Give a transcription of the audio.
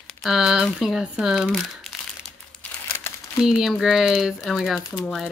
We got some medium grays and we got some lighter.